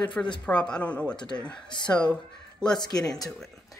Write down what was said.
For this prop, I don't know what to do. So let's get into it.